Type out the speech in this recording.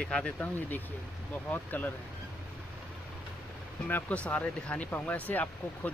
दिखा देता हूँ। ये देखिए बहुत कलर है, मैं आपको सारे दिखा नहीं पाऊँगा, ऐसे आपको खुद।